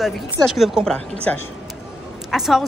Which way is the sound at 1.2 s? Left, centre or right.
Centre.